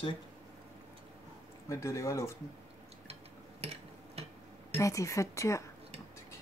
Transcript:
Insekt. Men det lever i luften. Hvad er det for et dyr?